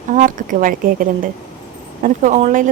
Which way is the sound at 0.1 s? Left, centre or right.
Right.